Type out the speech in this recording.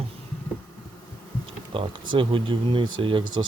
Так, це годівниця як за.